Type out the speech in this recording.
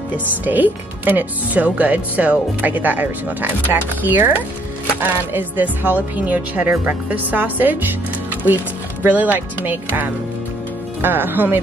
This steak, and it's so good, so I get that every single time. Back here is this jalapeno cheddar breakfast sausage. We really like to make homemade.